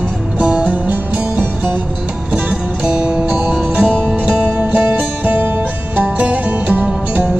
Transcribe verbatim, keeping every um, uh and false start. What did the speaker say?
(no speech)